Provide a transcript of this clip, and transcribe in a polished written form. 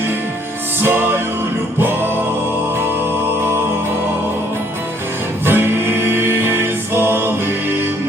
Свою любов, визволи.